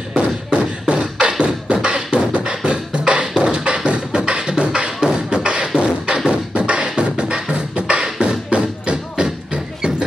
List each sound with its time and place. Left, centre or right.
0.1 s beatboxing: right
8.5 s music: right